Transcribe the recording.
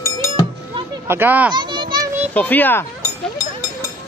Acá. Sofía.